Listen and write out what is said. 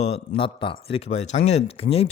낮다 이렇게 봐요. 작년에 굉장히.